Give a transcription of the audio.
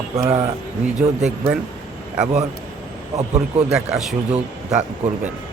আপনারা নিজেও দেখবেন এবং অপরকেও দেখার সুযোগ দান করবেন।